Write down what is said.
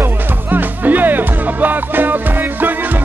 Yeah, a Pascal Man Jr.